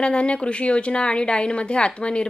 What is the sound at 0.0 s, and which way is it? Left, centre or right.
Speech, left.